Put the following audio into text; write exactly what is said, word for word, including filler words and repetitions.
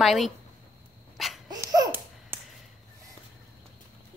Miley.